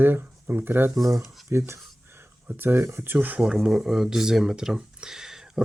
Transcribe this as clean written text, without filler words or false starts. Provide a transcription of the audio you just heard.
Конкретно під оцю форму дозиметра.